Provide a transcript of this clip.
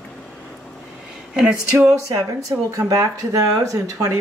And it's 2:07, so we'll come back to those in 20